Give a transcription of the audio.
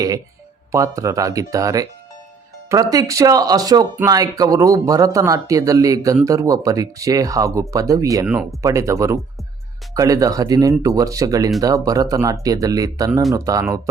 ಪಾತ್ರರಾಗಿದ್ದಾರೆ. ಪ್ರತೀಕ್ಷಾ ಅಶೋಕ್ ನಾಯ್ಕ್ ಅವರು ಭರತನಾಟ್ಯದಲ್ಲಿ ಗಂಧರ್ವ ಪರೀಕ್ಷೆ ಹಾಗೂ ಪದವಿಯನ್ನು ಪಡೆದವರು. ಕಳೆದ 18 ವರ್ಷಗಳಿಂದ ಭರತನಾಟ್ಯದಲ್ಲಿ ತನ್ನನ್ನು ತಾನು.